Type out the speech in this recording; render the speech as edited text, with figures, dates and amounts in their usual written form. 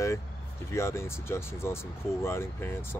If you got any suggestions on some cool riding pants,